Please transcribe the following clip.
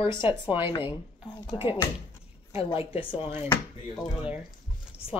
Worst at sliming. Oh, look at me. I like this one over there.